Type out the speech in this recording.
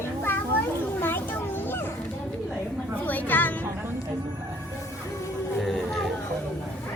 ปลาบนกิ่งไม้ตรงนี้ สวยจัง เออ